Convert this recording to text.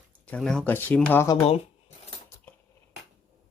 จากนั้นเฮาก็ชิมผ่อครับผม